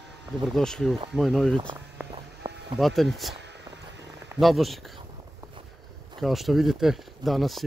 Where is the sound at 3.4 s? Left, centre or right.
Right.